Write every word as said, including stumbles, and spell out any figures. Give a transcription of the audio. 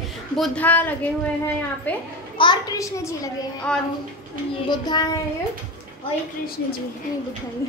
बुद्धा लगे हुए हैं यहाँ पे और कृष्ण जी लगे हैं और बुद्धा है ये और ये कृष्ण जी है। नहीं, बुद्धा नहीं।